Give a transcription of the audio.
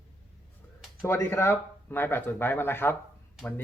สวัสดีครับไม้80ไบมาแล้วครับ วัน